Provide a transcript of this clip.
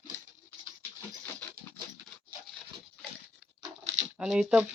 आणि इथं.